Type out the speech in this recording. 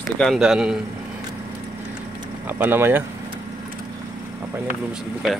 Pastikan dan apa namanya? Apa ini belum bisa dibuka ya?